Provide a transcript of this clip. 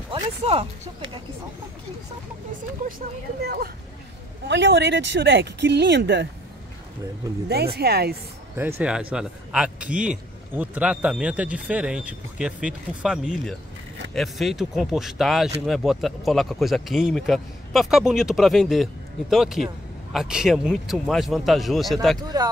Olha só, deixa eu pegar aqui só um pouquinho, sem encostar muito nela. Olha a orelha de Shrek, que linda. É bonita, 10 né? Reais. 10 reais, olha. Aqui o tratamento é diferente, porque é feito por família. É feito compostagem, não é bota, coloca coisa química, para ficar bonito para vender. Então aqui é muito mais vantajoso. Você tá